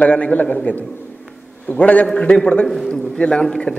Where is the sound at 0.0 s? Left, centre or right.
Left.